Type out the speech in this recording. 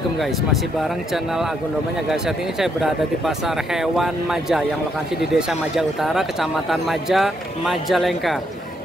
Guys, masih bareng channel Agung Dombanya guys. Saat ini saya berada di Pasar Hewan Maja yang lokasi di Desa Maja Utara, Kecamatan Maja, Majalengka.